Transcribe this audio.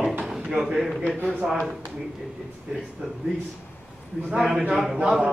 You know, if we get criticized, it's the least damaging of all.